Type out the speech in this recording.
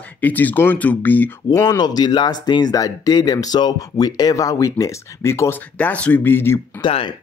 It is going to be one of the last things that they themselves will ever witness, because that will be the time.